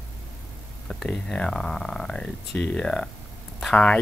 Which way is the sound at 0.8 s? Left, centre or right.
Centre.